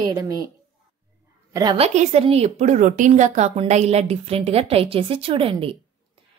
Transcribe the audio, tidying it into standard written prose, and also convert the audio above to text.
చేయడమే. రవ్వ కేసరిని ఎప్పుడు రొటీన్గా కాకుండా ఇలా డిఫరెంట్గా ట్రై చేసి చూడండి.